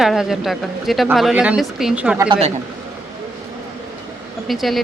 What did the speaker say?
4000 টাকা। যেটা ভালো লাগবে স্ক্রিনশট দিবেন। দেখেন। আপনি চাইলে।